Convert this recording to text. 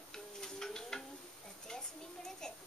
夏休みプレゼント。